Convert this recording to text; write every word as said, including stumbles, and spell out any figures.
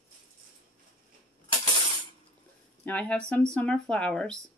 Now I have some summer flowers.